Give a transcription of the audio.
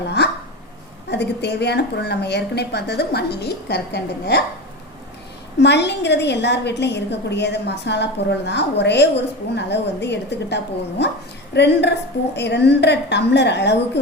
அதுக்கு தேவையான பொருள் நம்ம ஏற்கனவே பார்த்தது மல்லி, கற்கண்டுங்க. மல்லிங்கிறது எல்லார் வீட்லையும் இருக்கக்கூடியது மசாலா பொருள் தான். ஒரே ஒரு ஸ்பூன் அளவு வந்து எடுத்துக்கிட்டால் போதும். 2.5 டம்ளர் அளவுக்கு.